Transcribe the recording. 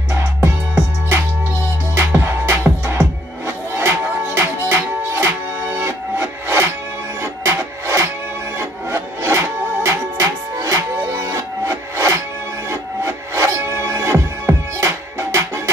(no speech)